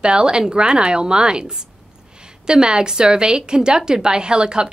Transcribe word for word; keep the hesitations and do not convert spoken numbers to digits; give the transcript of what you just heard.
Bell and Granisle mines. The mag survey, conducted by helicopter